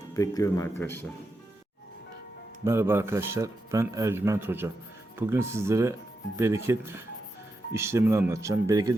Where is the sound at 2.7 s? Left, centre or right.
Centre.